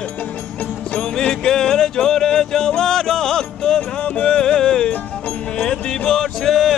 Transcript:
শ্রমিকের ঝরে যাওয়া রক্ত ঘামে মে দিবসে।